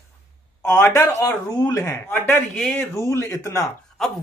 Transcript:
Order और rule है, order ये रूल इतना। अब।